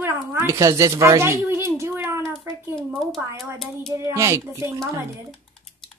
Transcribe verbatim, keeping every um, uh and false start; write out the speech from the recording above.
It online. Because this version. I bet you he didn't do it on a freaking mobile. I bet he did it on Yeah, the thing Mama did.